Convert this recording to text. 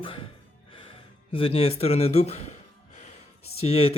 З однієї сторони дуб, з цієї.